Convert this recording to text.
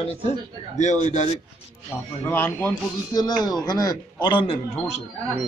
নিচে দিয়ে ওই ডাইরেক্ট আনকমন পদ্ধতি হলে ওখানে অর্ডার নেবেন, সমস্যা নেই।